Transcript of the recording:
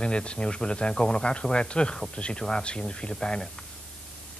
In dit nieuwsbulletin komen we nog uitgebreid terug op de situatie in de Filipijnen.